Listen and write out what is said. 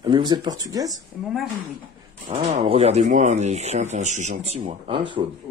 Ah, mais vous êtes portugaise? Mon mari, oui. Ah, regardez-moi, on est crainte, hein, je suis gentil, moi. Hein, Claude?